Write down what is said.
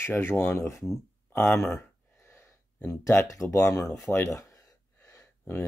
Szechuan of armor and tactical bomber and a fighter. I mean,